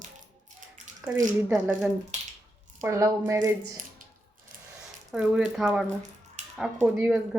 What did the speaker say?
કરી લીધા લગ્ન, પણ લવ મેરેજ. હવે ઉરે થવાનું આખો દિવસ.